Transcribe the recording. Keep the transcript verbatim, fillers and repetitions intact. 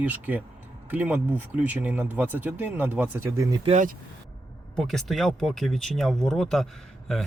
Трішки. Клімат був включений на двадцять один, на двадцять один і п'ять. Поки стояв, поки відчиняв ворота, е,